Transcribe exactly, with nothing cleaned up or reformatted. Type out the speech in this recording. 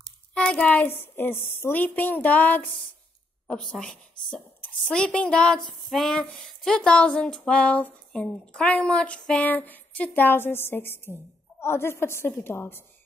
Hi guys, it's Sleeping Dogs. Oh, sorry. So, Sleeping Dogs Fan two thousand twelve and Crime Watch Fan two thousand sixteen. I'll just put Sleeping Dogs.